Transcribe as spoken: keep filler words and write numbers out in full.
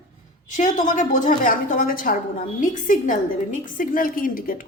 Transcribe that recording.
সেও তোমাকে বোঝাবে আমি তোমাকে ছাড়বো না। মিক্স সিগন্যাল দেবে। মিক্স সিগন্যাল কি ইন্ডিকেট?